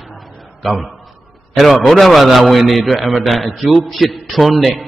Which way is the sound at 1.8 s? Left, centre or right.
Centre.